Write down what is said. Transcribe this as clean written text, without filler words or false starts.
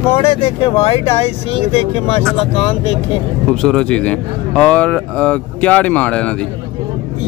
पकौड़े देखे, वाइट आई, सींग देखे, माशाल्लाह कान देखे। खूबसूरत चीज़ें। और क्या डिमांड है इन्हों?